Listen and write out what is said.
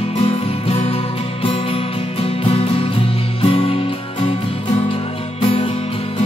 (no speech)